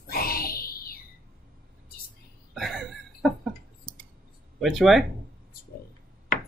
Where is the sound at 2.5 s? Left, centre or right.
Centre.